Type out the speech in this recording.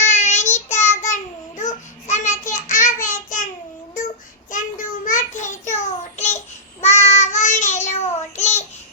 પાણી ગંદુ, સામેથી આવે ચંદુ, ચંદુ માથે ચોટલી, બાવણે લોટલી.